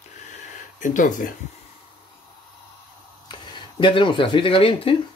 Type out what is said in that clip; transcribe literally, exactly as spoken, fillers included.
Entonces, ya tenemos el aceite caliente.